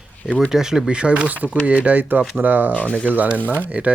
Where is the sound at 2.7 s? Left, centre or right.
Centre.